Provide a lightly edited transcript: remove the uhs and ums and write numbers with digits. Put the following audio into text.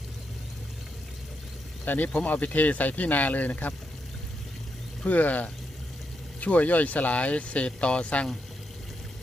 แต่นี้ผมเอาไปเทใส่ที่นาเลยนะครับ เพื่อ ช่วยย่อยสลายเศษตอซัง